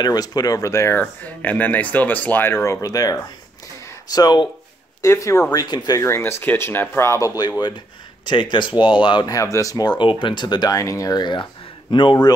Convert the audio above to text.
Was put over there, and then they still have a slider over there. So if you were reconfiguring this kitchen, I probably would take this wall out and have this more open to the dining area. No real